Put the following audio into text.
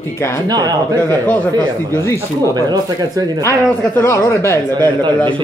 No, perché è una cosa fastidiosissima. Ma come? La nostra canzone di Natale. Ah, la nostra canzone, no, allora è bella, bella, bella.